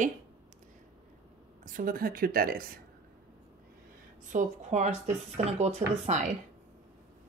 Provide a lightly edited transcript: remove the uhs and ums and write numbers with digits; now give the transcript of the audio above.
So look how cute that is. So of course, this is going to go to the side.